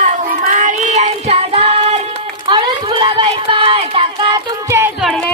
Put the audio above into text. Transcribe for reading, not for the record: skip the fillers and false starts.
उमाळी यांच्या दारी, हळूच फुलाबाई पाय टाका तुमचे जोडवे.